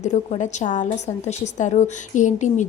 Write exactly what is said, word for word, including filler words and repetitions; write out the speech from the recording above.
ఇద్దరు కూడా చాలా సంతోషిస్తారు. ఏంటి మీ